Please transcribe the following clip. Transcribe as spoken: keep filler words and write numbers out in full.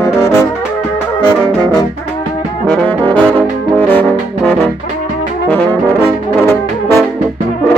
(no speech)